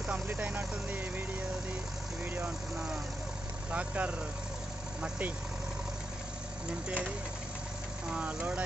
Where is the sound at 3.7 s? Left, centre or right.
Right.